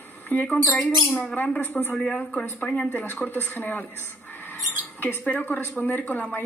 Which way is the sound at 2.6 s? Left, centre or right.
Left.